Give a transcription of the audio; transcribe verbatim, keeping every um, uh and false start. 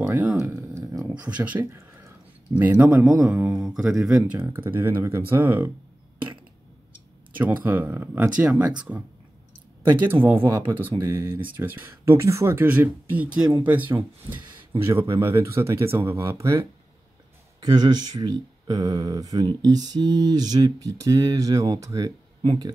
Rien, il faut chercher. Mais normalement, dans- quand t'as des veines, tu vois, quand t'as des veines un peu comme ça, euh, tu rentres euh, un tiers max, quoi. T'inquiète, on va en voir après, de toute façon, des, des situations. Donc une fois que j'ai piqué mon patient, donc j'ai repris ma veine, tout ça, t'inquiète, ça on va voir après, que je suis euh, venu ici, j'ai piqué, j'ai rentré mon